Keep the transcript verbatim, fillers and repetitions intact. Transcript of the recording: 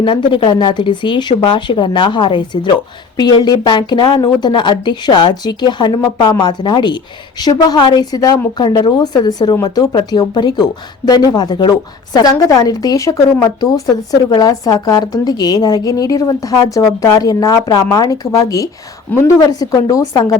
ಅಭಿನಂದನೆಗಳನ್ನು ತಿಳಿಸಿ ಶುಭಾಶಯಗಳನ್ನು ಹಾರೈಸಿದರು. ಪಿಎಲ್ಡಿ ಬ್ಯಾಂಕಿನ ನೂತನ ಅಧ್ಯಕ್ಷ ಜಿಕೆ ಹನುಮಪ್ಪ ಮಾತನಾಡಿ, ಶುಭ ಹಾರೈಸಿದ ಮುಖಂಡರು, ಸದಸ್ಯರು ಮತ್ತು ಪ್ರತಿಯೊಬ್ಬರಿಗೂ ಧನ್ಯವಾದಗಳು. ಸಂಘದ ನಿರ್ದೇಶಕರು ಮತ್ತು ಸದಸ್ಯರುಗಳ ಸಹಕಾರದೊಂದಿಗೆ ನನಗೆ ನೀಡಿರುವಂತಹ ಜವಾಬ್ದಾರಿಯನ್ನ ಪ್ರಾಮಾಣಿಕವಾಗಿ ಮುಂದುವರೆಸಿಕೊಂಡು ಸಂಘದ.